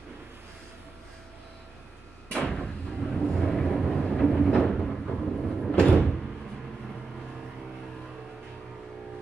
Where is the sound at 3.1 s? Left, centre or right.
Centre.